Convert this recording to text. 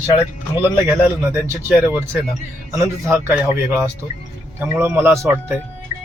शाळेत मुलांना घ्यायला आलो ना, त्यांच्या चेहऱ्यावरचे ना आनंदच हा काही हा वेगळा असतो. त्यामुळं मला असं वाटतंय.